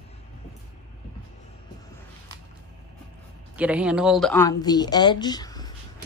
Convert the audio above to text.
Get a handhold on the edge.